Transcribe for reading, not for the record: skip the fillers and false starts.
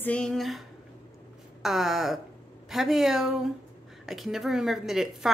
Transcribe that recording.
Using Pebeo, I can never remember the